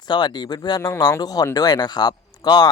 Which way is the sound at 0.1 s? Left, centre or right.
Left.